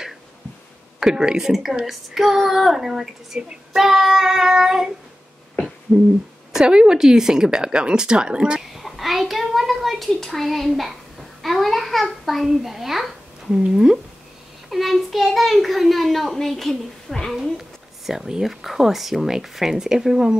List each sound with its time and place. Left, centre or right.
0.9 s speech: centre
5.9 s owl: centre
6.5 s speech: centre
8.5 s a sound: centre
13.5 s speech: centre
14.7 s a child's voice: centre
17.4 s a sound: centre
18.5 s speech: centre